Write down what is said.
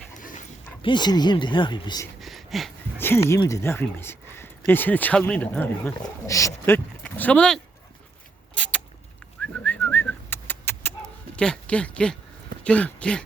Ben seni yemeyeyim de ne yapayım ben seni? Seni yemeyeyim de ne yapayım ben seni? Ben seni çalmayayım da ne yapayım ben? Şşt, öt. Sıkma lan. Gel gel gel. Gel gel.